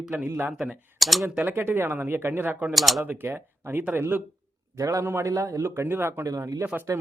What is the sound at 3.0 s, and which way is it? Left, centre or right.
Speech, right.